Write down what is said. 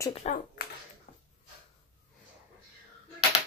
Check it out.